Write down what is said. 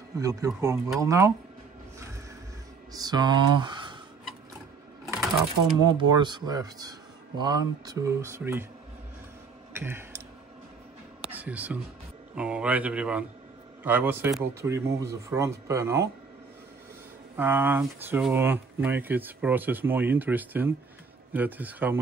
Will perform well now. So, couple more boards left. 1, 2, 3. Okay, see you soon. All right, everyone. I was able to remove the front panel and to make its process more interesting. That is how